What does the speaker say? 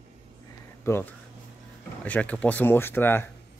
Pronto. Já que eu posso mostrar.